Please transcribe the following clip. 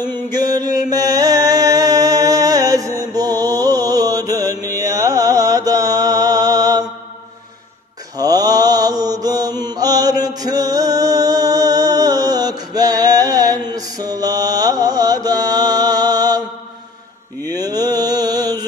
Gülmez bu dünyada. Kaldım artık ben sılada. Yüzüm.